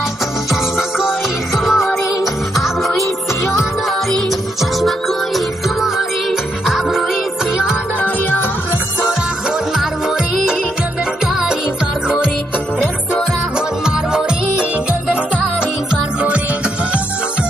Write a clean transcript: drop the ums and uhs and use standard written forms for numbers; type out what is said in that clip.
Чашмакои хуморӣ, абрӯи сиёҳ дорӣ, чашмакои хуморӣ, абрӯи сиёҳ дорӣ, рухсора худ марворӣ, гулдухтари фархорӣ, рухсора худ марворӣ, гулдухтари фархорӣ.